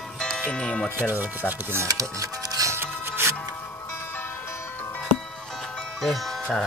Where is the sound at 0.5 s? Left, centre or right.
Centre.